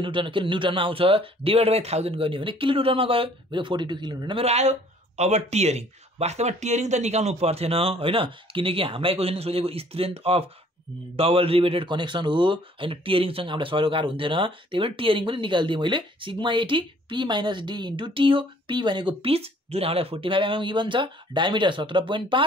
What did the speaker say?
Newton के न्युटनमा आउँछ, divide by 1000 गर्ने हो भने किलो न्युटनमा गयो, मेरो 42 किलो न्युटन मेरो आयो। अब टियरिङ, वास्तवमा टियरिङ त निकाल्नु पर्थेन होइन, किनकि हामीलाई क्वेसनले सोधेको strength of double riveted connection हो होइन, टियरिङसँग हामीलाई सरोकार हुन्थेन, त्यही पनि टियरिङ पनि निकालिदिएँ मैले। Sigma AT P minus D into T हो। पी भनेको पिच जुन हामीलाई 45 mm गिभन छ, डायमिटर 17.5।